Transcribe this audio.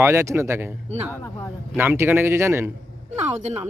পাওয়া যাচ্ছে না তাকে? না। নাম ঠিকানা কিছু জানেন? না, ওদের নাম।